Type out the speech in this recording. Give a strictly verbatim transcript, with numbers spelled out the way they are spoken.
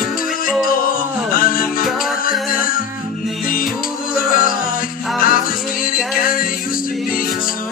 It all. I let my guard down, then you pulled the rug. I was getting kinda used to being.